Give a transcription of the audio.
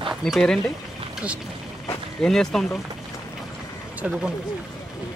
నీ పేరేంటి? కృష్ణ. ఏం చేస్తూ ఉంటావు? చదువుకుంటాను.